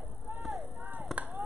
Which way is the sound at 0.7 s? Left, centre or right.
Right.